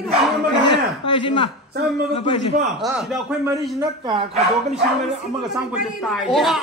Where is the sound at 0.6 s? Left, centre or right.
Centre.